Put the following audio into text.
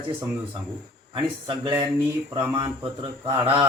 समजून सांगू आणि सगळ्यांनी प्रमाणपत्र काढा.